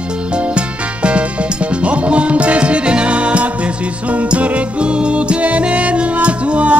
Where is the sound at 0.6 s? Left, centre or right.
Right.